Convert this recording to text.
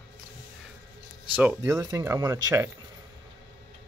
So the other thing I want to check.